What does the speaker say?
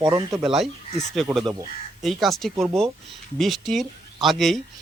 পরন্ত বেলায় স্প্রে করে দেব। এই কাজটি করব বৃষ্টির আগেই।